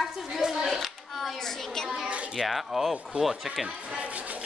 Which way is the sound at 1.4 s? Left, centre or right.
Centre.